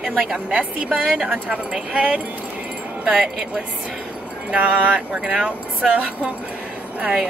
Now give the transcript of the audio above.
In like a messy bun on top of my head, but it was not working out, so I